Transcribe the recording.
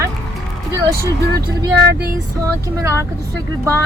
Bir de aşırı gürültülü bir yerdeyiz. Sakin, böyle arkada sürekli bir.